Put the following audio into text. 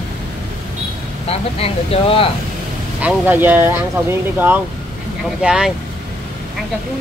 Tao thích ăn được chưa? Ăn rồi về ăn sầu riêng đi con. Con trai. Ăn cho chú.